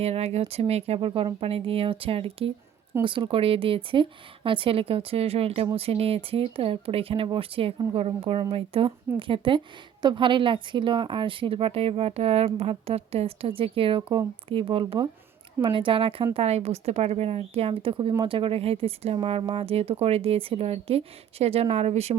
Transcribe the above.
এর আগে হচ্ছে মেয়েকে আবার গরম পানি দিয়ে হচ্ছে আর কি গোসল করিয়ে দিয়েছি, আর ছেলেকে হচ্ছে শরীরটা মুছে নিয়েছি। তারপর এখানে বসছি এখন গরম গরম এই তো খেতে, তো ভালোই লাগছিল। আর শিলপাটায় বাটার ভাতটার টেস্টটা যে কীরকম কী বলবো, মানে যারা খান তারাই বুঝতে পারবেন আর কি। আমি তো খুবই মজা করে খাইতেছিলাম, আর মা যেহেতু করে দিয়েছিল আর কি, সেজন্য আরও বেশি।